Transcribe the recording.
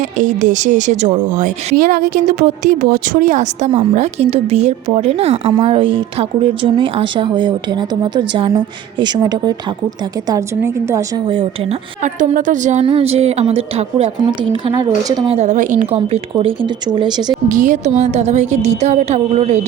এই দেশে এসে জড়ো হয়। বিয়ের আগে কিন্তু প্রতি বছরই আসতাম আমরা, কিন্তু বিয়ের পরে না আমার ওই ঠাকুরের জন্যই আসা হয়ে ওঠে না। তোমরা তো জানো এই সময়টা করে ঠাকুর থাকে, তার জন্যই কিন্তু আসা হয়ে ওঠে না। আর তোমরা তো জানো যে আমাদের ঠাকুর এখনও তিনখানা রয়েছে, তোমার দাদাভাই ইনকমপ্লিট করেই কিন্তু চলে এসেছে। গিয়ে তোমার দাদাভাইকে দিতে হবে ঠাকুরগুলো রেডি।